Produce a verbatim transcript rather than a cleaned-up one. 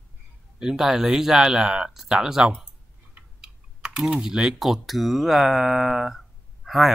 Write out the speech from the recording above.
Chúng ta lấy ra là tất cả các dòng, nhưng chỉ lấy cột thứ uh, hai.